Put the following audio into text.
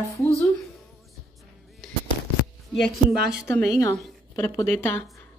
Parafuso. E aqui embaixo também, ó, pra poder tá